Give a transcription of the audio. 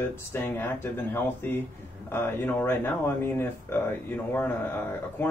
Staying active and healthy. You know, right now, I mean, if, you know, we're in a quarantine.